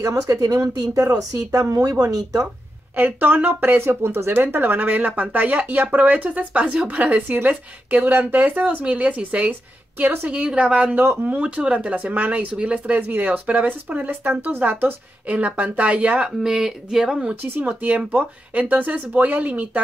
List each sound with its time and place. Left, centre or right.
0.3 s speech: right
3.0 s speech: right
4.3 s speech: right
10.3 s speech: right
13.0 s speech: right
14.2 s speech: right
15.3 s speech: right
16.4 s speech: centre
17.6 s speech: right